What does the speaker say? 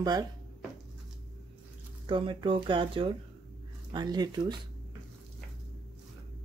Tomato, গাজর আর lettuce.